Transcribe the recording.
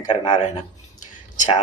Narayana.